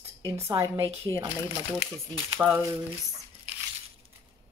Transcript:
Inside making, I made my daughters these bows.